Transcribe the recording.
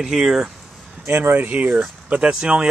Here and right here, but that's the only